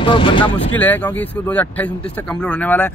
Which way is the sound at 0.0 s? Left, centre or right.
Centre.